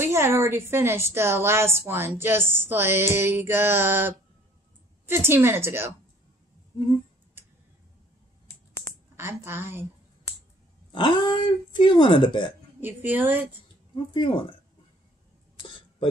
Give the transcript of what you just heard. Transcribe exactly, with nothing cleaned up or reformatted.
We had already finished the last one just like uh, fifteen minutes ago. Mm-hmm. I'm fine. I'm feeling it a bit. You feel it? I'm feeling it. But